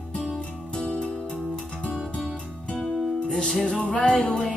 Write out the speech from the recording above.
This is a right away.